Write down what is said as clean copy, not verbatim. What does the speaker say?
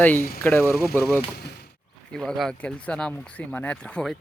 ಈ ಕಡೆವರೆಗೂ ಬರಬೇಕು. ಇವಾಗ ಕೆಲಸನ ಮುಗಿಸಿ ಮನೆ ಹತ್ರ ಹೋಯ್ತಾ.